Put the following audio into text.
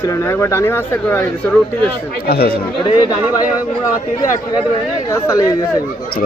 ছিল না, একবার ডানি মাছ একবার বাড়ি দিয়েছে, রুটি দিচ্ছে। আচ্ছা আচ্ছা। ওটা ডানি বাড়ি মুড়া মারতে দিয়ে এক টাকা দেবে, চালিয়ে দিয়েছে।